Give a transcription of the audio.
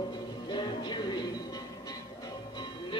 Tangerine.